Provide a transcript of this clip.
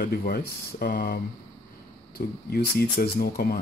Device. You see it says no command.